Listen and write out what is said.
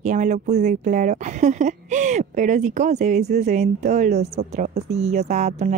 Ya me lo puse claro. Pero así como se ve, eso se ven todos los otros. Y, o sea, tonalidades.